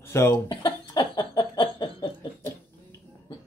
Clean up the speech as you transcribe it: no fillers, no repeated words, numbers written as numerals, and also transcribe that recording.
So.